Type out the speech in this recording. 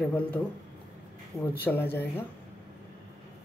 222 वो चला जाएगा।